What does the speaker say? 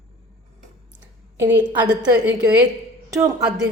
ഇനി അടുത്ത് എനിക്ക് ഏറ്റവും അധികം.